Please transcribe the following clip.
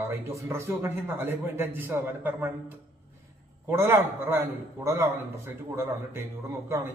Rate of interest നോക്കുകയാണെങ്കിൽ 4.5% per month കൂടുതലാണ്, per annual കൂടുതലാണ്, ഇൻട്രസ്റ്റ് റേറ്റ് കൂടുതലാണ്. ടെന്യൂർ നോക്കുകയാണെങ്കിൽ.